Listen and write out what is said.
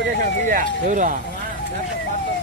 ఎవరా?